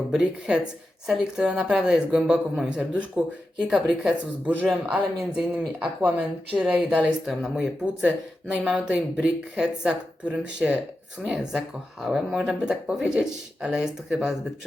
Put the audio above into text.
BrickHeadz, serii, która naprawdę jest głęboko w moim serduszku. Kilka BrickHeadsów zburzyłem, ale m.in. Aquaman czy Ray dalej stoją na mojej półce. No i mamy tutaj BrickHeadsa, którym się w sumie zakochałem, można by tak powiedzieć, ale jest to chyba zbyt